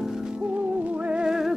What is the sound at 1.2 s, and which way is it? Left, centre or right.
Music, centre.